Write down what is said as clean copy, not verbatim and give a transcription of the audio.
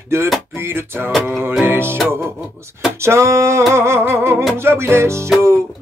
Depuis le temps, les choses changent, ah oui, les choses.